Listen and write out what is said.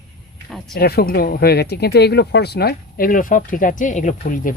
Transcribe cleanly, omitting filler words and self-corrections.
আচ্ছা। এটা শুকনো হয়ে গেছে, কিন্তু এগুলো ফলস নয়, এগুলো সব ঠিক আছে, এগুলো ফুল দেবে।